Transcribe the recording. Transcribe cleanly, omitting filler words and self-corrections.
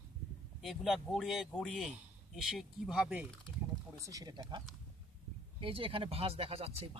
এগুলা গড়িয়ে গড়িয়ে এসে কিভাবে এখানে পড়েছে সেটা দেখা। এই যে এখানে ভাঁজ দেখা যাচ্ছে।